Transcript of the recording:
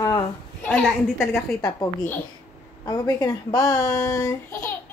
Ala, hindi talaga kita, Pogi. Ah, bye-bye ka na. Bye!